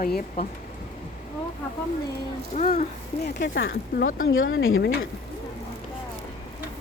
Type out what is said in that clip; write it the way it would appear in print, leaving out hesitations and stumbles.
예뻐. 어, 가깝네. เออเนี่ยแค่สะรถตั้งเยอะแล้วเนี่ยเห็นไหมเนี่ย